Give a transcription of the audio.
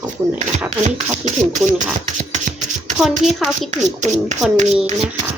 ของคุณหน่อยนะคะ คนที่เขาคิดถึงคุณค่ะ คนที่เขาคิดถึงคุณคนนี้นะคะ